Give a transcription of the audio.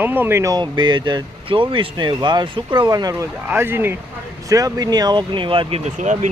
નવમો મહિનો 2024ને વાર શુક્રવારના રોજ આજની સોયાબીનની આવકની વાત કરીએ તો સોયાબીન.